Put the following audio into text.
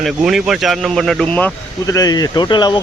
અને ગુણી પણ 4 નંબરના ડૂમમાં ઉતરેલી છે. ટોટલ આવક.